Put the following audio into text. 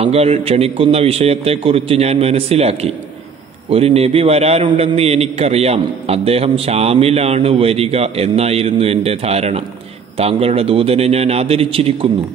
താങ്കൾ ക്ഷണിക്കുന്ന വിഷയത്തെക്കുറിച്ച് ഞാൻ മനസ്സിലാക്കി. ഒരു നബി വരാനുണ്ടെന്ന് എനിക്കറിയാം. അദ്ദേഹം ശാമിലാണ് വരിക എന്നായിരുന്നു എന്റെ ധാരണ. താങ്കളുടെ ദൂതനെ ഞാൻ ആദരിച്ചിരിക്കുന്നു.